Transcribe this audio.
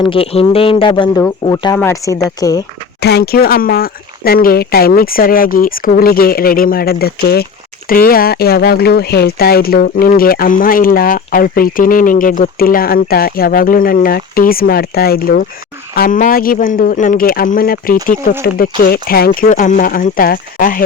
ನನಗೆ ಹಿಂದೆಯಿಂದ ಬಂದು ಊಟ ಮಾಡಿಸಿದ್ದಕ್ಕೆ thank you ಅಮ್ಮ. ನನಗೆ ಟೈಮಿಗೆ ಸರಿಯಾಗಿ ಸ್ಕೂಲಿಗೆ ರೆಡಿ ಮಾಡೋದಕ್ಕೆ. ಪ್ರಿಯಾ ಯಾವಾಗಲೂ ಹೇಳ್ತಾ ಇದ್ಲು, ನಿನಗೆ ಅಮ್ಮ ಇಲ್ಲ, ಅವಳ ಪ್ರೀತಿನೇ ನಿನಗೆ ಗೊತ್ತಿಲ್ಲ ಅಂತ ಯಾವಾಗಲೂ ನನ್ನ ಟೀಸ್ ಮಾಡ್ತಾ ಇದ್ಲು. ಅಮ್ಮ ಆಗಿ ಬಂದು ನನಗೆ ಅಮ್ಮನ ಪ್ರೀತಿ ಕೊಟ್ಟದ್ದಕ್ಕೆ thank you ಅಮ್ಮ ಅಂತ.